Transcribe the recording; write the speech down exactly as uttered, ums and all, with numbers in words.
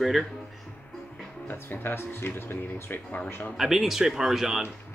Grater. That's fantastic. So you've just been eating straight Parmesan? I've been eating straight Parmesan.